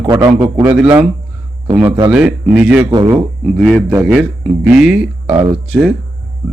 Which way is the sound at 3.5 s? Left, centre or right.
Centre.